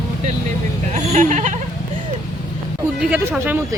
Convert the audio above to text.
Hotel লেভেলটা। কুদরি খেতে শশার মতো।